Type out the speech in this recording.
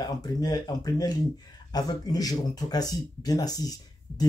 En première ligne, avec une gérontocratie bien assise.